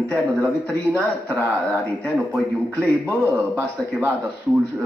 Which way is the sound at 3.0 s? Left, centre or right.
Right.